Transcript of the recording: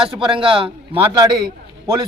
పరంగా మాట్లాడి పోలీసు.